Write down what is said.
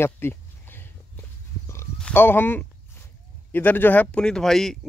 आती। अब हम इधर जो है पुनीत भाई।